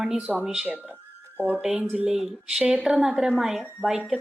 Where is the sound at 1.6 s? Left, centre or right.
Centre.